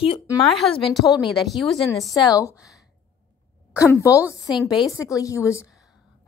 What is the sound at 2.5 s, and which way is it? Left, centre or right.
Speech, centre.